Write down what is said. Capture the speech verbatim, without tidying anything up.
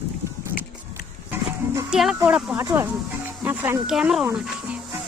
കുട്ടികളൊക്കെ ഇവിടെ പാട്ട് പാടുന്നു. ഞാൻ ഫ്രണ്ട് ക്യാമറ ഓണാക്കി.